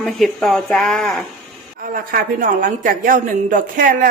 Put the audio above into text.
มาเฮ็ดต่อจ้า เอาละค่ะพี่น้อง หลังจากเหย้านึ่งดอกแคแล้